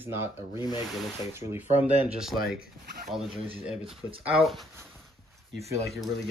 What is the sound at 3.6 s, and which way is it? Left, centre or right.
Speech, centre.